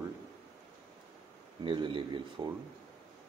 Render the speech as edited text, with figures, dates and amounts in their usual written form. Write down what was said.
Nasolabial fold.